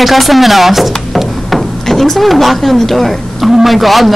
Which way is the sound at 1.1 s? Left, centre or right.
Centre.